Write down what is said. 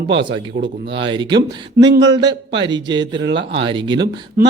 പാസ്സാക്കി കൊടുക്കുന്നതായിരിക്കും. നിങ്ങളുടെ പരിചയത്തിലുള്ള ആരെങ്കിലും.